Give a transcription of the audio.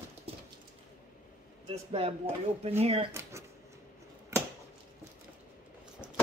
This bad boy open here.